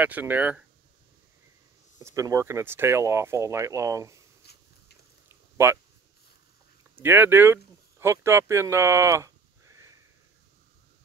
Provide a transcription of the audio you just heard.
In there. It's been working its tail off all night long. But yeah, dude, hooked up in.